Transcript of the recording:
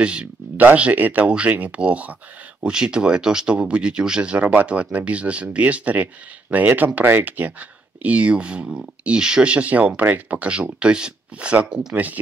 То есть даже это уже неплохо, учитывая то, что вы будете уже зарабатывать на бизнес-инвесторе, на этом проекте. И еще сейчас я вам проект покажу. То есть в совокупности.